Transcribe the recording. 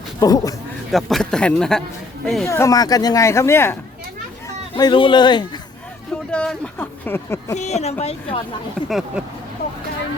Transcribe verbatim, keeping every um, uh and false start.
ปุ๊กับป้าแตนนะเอ้ยเข้ามากันยังไงครับเนี่ย ไม่รู้เลย หนูเดินมา ที่นะไปจอดไหน ตกใจ